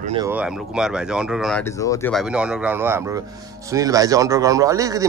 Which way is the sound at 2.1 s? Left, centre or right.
Centre.